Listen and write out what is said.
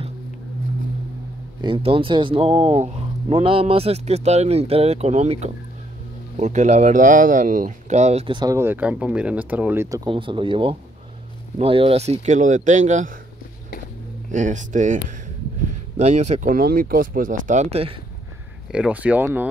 Entonces no nada más es que estar en el interés económico, porque la verdad, cada vez que salgo de campo, miren este arbolito cómo se lo llevó. No hay ahora sí que lo detenga. Daños económicos, pues bastante. Erosión, ¿no?